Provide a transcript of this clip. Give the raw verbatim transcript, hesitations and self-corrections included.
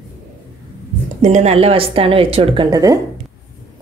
ഇതിന്റെ നല്ല വശത്താണ് വെച്ച് കൊടുക്കേണ്ടത്.